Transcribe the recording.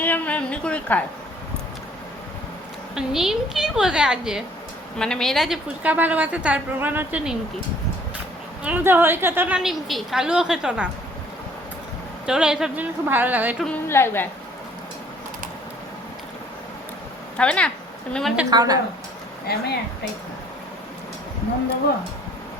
আমরা এমনি করে খাই। নিমকি বসে আছে, মানে মেয়েরা যে ফুচকা ভালোবাসে তার প্রমাণ হচ্ছে নিমকি। তো হয়ে খেত না নিমকি, কালুও খেত না। তোর এইসব জিনিস খুব ভালো লাগে, একটু নুন লাগবে। খাবে না তুমি? মানে খাও না। আমি একটাই খাই। নুন দেবো?